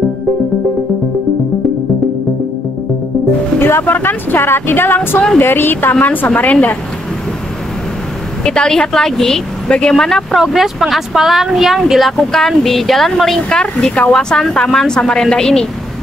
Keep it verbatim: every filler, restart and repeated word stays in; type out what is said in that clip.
Dilaporkan secara tidak langsung dari Taman Samarendah. Kita lihat lagi bagaimana progres pengaspalan yang dilakukan di Jalan Melingkar di kawasan Taman Samarendah ini.